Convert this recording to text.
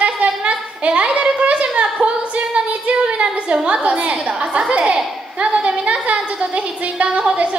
しております。アイドルコロシアムは今週の日曜日なんですよ。もうあとね、あさってなので、皆さんちょっとぜひツイッターの方で。